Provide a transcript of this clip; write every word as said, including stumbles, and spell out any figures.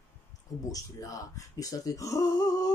Ubo sila. They started,